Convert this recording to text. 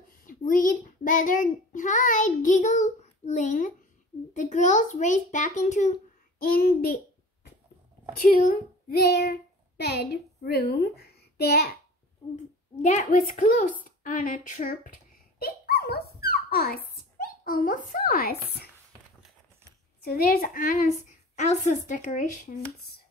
We'd better hide. Giggling, the girls raced back to their bedroom. That was close, Anna chirped. They almost saw us. They almost saw us. So there's Anna's Elsa's decorations.